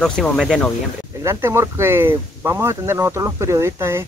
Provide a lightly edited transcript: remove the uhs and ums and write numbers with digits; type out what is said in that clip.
Próximo mes de noviembre. El gran temor que vamos a tener nosotros los periodistas es